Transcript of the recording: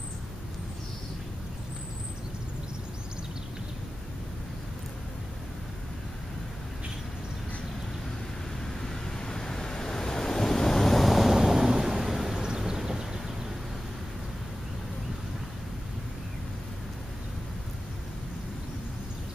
(no speech)